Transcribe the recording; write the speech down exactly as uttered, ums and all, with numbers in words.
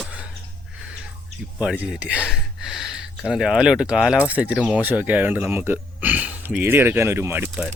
ഇപ്പം അടിച്ച് കയറ്റി. കാരണം രാവിലെ തൊട്ട് കാലാവസ്ഥ ഇച്ചിരി മോശമൊക്കെ ആയതുകൊണ്ട് നമുക്ക് വീഡിയോ എടുക്കാൻ ഒരു മടിപ്പായിരുന്നു.